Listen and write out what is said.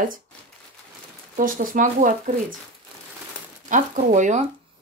То, что смогу открыть, открою.